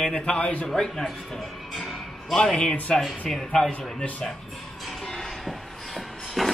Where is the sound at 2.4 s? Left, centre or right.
Centre.